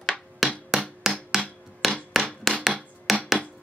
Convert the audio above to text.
(no speech)